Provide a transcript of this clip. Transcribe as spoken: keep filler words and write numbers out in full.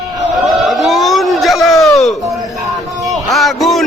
আগুন জ্বালো, আগুন।